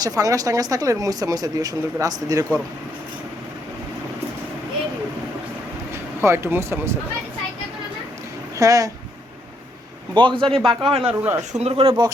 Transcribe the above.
Fungus টাঙ্গাস থাকলে মুইসা মুইসা দিও, সুন্দর করে আস্তে ধীরে করো। হয়, একটু মুইসা মুইসা দাও। হ্যাঁ, বক্স জানি বাঁকা হয় না রুনা, সুন্দর করে বক্স।